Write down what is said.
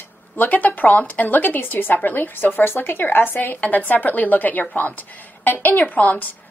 Look at the prompt and look at these two separately. So first look at your essay and then separately look at your prompt. And in your prompt,